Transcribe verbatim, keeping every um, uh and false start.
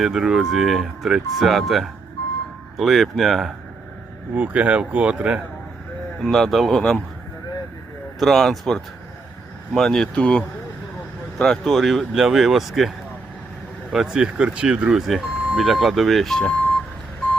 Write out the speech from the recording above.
Друзі, тридцяте липня В К Г вкотре надало нам транспорт, маніту, тракторів для вивозки оцих корчів, друзі, біля кладовища.